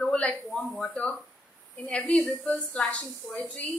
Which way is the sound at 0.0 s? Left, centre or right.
Centre.